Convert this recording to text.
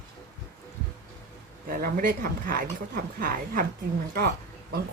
แต่เราไม่ได้ทำขายนี่เขาทำขายทำกินมันก็บาง